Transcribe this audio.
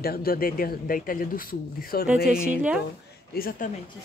Da Itália do Sul, de Sorrento. Da Sicília? Exatamente.